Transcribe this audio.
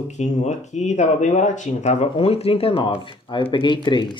Suquinho aqui, tava bem baratinho, tava R$ 1,39. Aí eu peguei três.